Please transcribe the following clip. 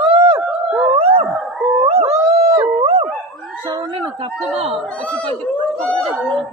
Saroni no kapko ba.